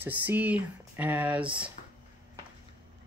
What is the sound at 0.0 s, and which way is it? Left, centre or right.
Speech, centre.